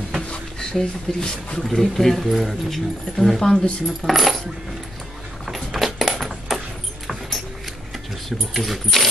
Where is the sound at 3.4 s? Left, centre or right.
Left.